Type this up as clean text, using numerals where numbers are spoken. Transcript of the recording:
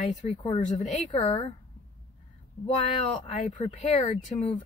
3/4 of an acre while I prepared to move